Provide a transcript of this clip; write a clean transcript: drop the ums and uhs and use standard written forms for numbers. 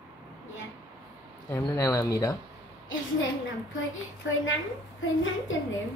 Dạ. Em nó đang làm gì đó? Em đang nằm phơi nắng trên nệm.